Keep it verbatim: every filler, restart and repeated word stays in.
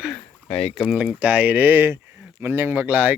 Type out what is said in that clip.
ให้กำลังใจเด้ มันยังบักหลาย.